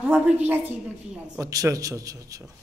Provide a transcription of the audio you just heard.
वो बिटिया थी, बिटिया। अच्छा।